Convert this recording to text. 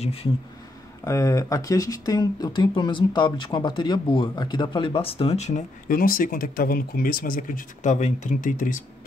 Enfim. Aqui a gente tem eu tenho pelo menos um tablet com a bateria boa. Aqui dá pra ler bastante, né? Eu não sei quanto é que tava no começo, mas acredito que tava em 33.